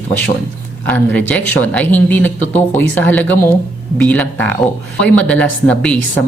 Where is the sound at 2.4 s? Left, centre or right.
Left.